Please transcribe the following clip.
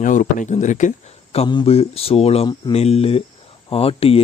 விற்பனைக்கு வந்திருக்கு. கம்பு, சோளம், நெல், ஆட்டு.